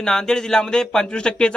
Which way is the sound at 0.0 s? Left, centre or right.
Centre.